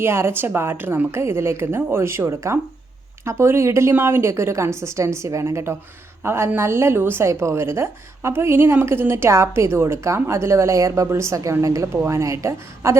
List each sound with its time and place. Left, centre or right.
0.0 s a woman's voice: right